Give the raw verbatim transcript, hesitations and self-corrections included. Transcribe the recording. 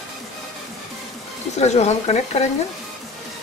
दूसरा जो हम कनेक्ट करेंगे।